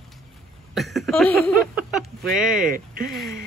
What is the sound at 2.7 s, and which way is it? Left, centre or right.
Speech, right.